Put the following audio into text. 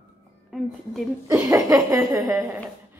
En dim.